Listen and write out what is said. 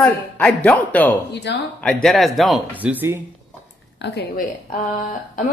I don't though. You don't? I dead ass don't, Zeusy. Okay, wait. I'm